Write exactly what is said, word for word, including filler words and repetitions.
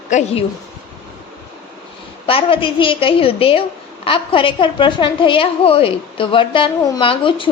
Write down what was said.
કહ્યું. પાર્વતીજીએ કહ્યું, દેવ, આપ ખરેખર પ્રસન્ન થયા હોય તો વરદાન હું માંગુ છું.